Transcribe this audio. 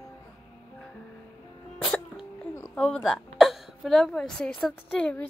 I love that. Whenever I say something to him, he's